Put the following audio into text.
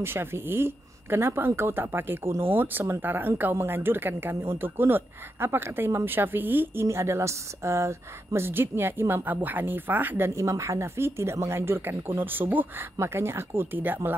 Syafi'i, kenapa engkau tak pakai kunut sementara engkau menganjurkan kami untuk kunut? Apa kata Imam Syafi'i? Ini adalah masjidnya Imam Abu Hanifah dan Imam Hanafi tidak menganjurkan kunut subuh, makanya aku tidak melakukan.